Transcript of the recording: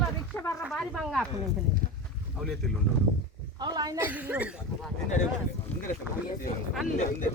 Rickshaw ಬರ್ರ ಬಾರಿ ಬಂಗ ಆಪುಂಡು ಎಂಕಲೆಗ್. ಅವ್ಲು. ಅವ್ಲು ಐನಾಜಿ ಉಂಡು.